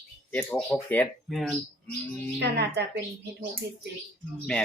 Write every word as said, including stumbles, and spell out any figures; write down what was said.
เจ็ดหกหกเจ็ด แม่น อืม ก็น่าจะเป็นเฮ็ดหกเฮ็ดเจ็ด แม่